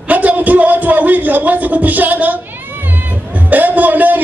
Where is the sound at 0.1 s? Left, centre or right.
Right.